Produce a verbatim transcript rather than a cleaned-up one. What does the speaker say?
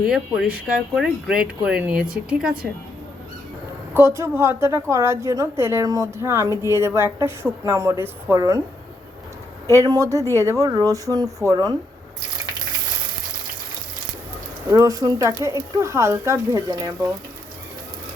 ধুয়ে পরিষ্কার করে গ্রেট করে নিয়েছি, ঠিক আছে। কচু ভর্তাটা করার জন্য তেলের মধ্যে আমি দিয়ে দেবো একটা শুকনা মরিচ ফোড়ন, এর মধ্যে দিয়ে দেবো রসুন ফোড়ন। রসুনটাকে একটু হালকা ভেজে নেব।